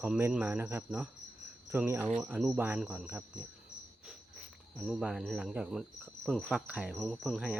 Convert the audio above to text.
คอมเมนต์มานะครับเนาะ ช่วงนี้เอาอนุบาลก่อนครับเนี่ย อนุบาลหลังจากมันเพิ่งฟักไข่ผมก็เพิ่งให้